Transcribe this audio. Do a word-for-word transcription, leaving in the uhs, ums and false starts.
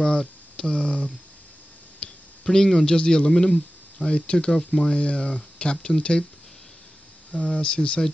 About uh, printing on just the aluminum. I took off my uh, Kapton tape uh, since I